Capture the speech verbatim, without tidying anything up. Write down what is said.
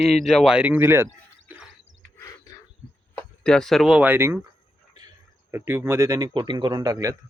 ज्या वायरिंग दिल्यात त्या सर्व वायरिंग ट्यूबमध्ये त्यांनी कोटिंग करून टाकल्यात.